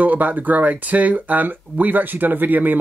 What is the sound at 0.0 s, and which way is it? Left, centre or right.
Speech, right.